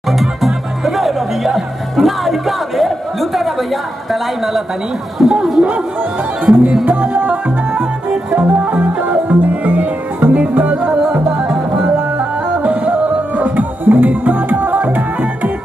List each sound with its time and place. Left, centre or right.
0.1 s music: centre
5.2 s speech: centre
6.4 s music: right
7.7 s music: right
12.2 s music: right
13.4 s music: right